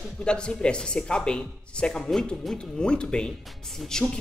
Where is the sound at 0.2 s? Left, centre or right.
Centre.